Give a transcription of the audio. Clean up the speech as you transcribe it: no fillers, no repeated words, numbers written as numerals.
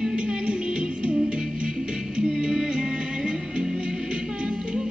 ฉันมีสุข ลาลาลาลืมความทุกข์